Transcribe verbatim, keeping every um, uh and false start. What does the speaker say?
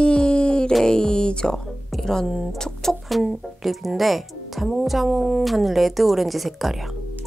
이레이저 이런 촉촉한 lip인데 자몽자몽한 red orange 색깔이야.